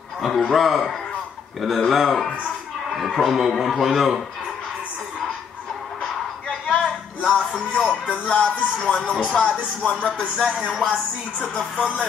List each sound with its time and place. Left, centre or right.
0.2 s a man's voice: centre
6.7 s a sound: left
7.3 s music: centre
7.9 s speech: left
10.4 s speech: centre
11.4 s speech: centre